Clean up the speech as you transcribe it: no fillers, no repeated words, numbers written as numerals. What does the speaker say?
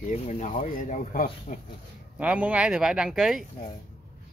Chuyện mình hỏi vậy đâu có. Nó muốn ấy thì phải đăng ký.